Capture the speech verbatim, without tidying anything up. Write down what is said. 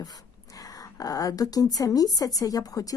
До кінця місяця я б хотіла.